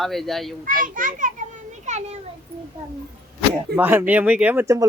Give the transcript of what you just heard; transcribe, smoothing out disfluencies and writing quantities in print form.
આવે જાય એવું થાય છે. મેં મૂકી એમ જ ચંપલ.